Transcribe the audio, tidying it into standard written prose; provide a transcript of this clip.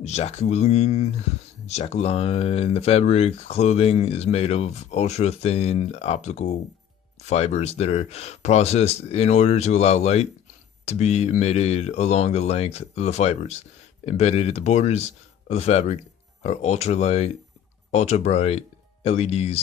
Jaculine. The fabric clothing is made of ultra-thin optical fibers that are processed in order to allow light to be emitted along the length of the fibers. Embedded at the borders of the fabric are ultralight, ultra-bright LEDs.